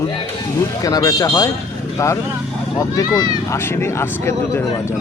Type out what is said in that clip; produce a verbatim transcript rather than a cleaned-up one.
দুধ কেনা বেচা হয়, তার অর্ধেকও আসেনি আজকের দুধের বাজার।